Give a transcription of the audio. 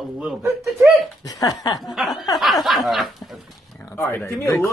A little bit. The tit! All right. All right, give me a little.